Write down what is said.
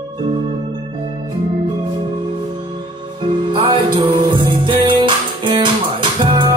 I do anything in my power.